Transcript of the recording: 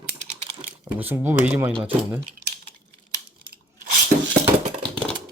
무승부 왜 이리 많이 나죠 오늘?